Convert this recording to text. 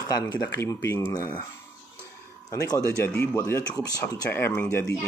Kita crimping. Nah, nanti kalau udah jadi, buat aja cukup 1 cm yang jadinya.